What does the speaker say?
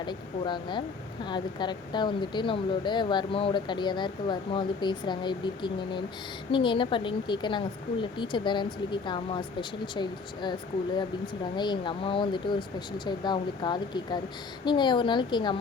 கடைக்கு போகிறாங்க. அது கரெக்டாக வந்துட்டு நம்மளோட வர்மாவோட கடையாக தான் இருக்குது. வர்மா வந்து பேசுகிறாங்க, எப்படி இருக்கீங்கன்னு, நீங்கள் என்ன பண்ணுறீங்கன்னு கேட்க, நாங்கள் ஸ்கூலில் டீச்சர் தானேன்னு சொல்லி கேட்க, ஆமாம் special child school அப்படின்னு சொல்கிறாங்க. எங்கள் அம்மாவும் வந்துட்டு ஒரு ஸ்பெஷல் சைல்டு தான், அவங்களுக்கு காது கேட்காது. நீங்கள் ஒரு நாளைக்கு எங்கள் அம்மா.